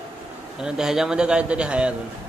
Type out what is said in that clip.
त्यानंतर ह्याच्यामध्ये काहीतरी आहे अजून.